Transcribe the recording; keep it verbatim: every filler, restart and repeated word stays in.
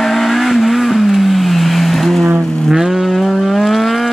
(no speech)